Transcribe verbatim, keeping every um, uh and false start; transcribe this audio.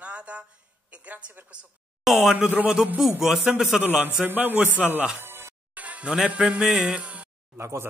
E grazie per questo. No, hanno trovato buco, è sempre stato là, non si è mai mossa là. Non è per me. La cosa.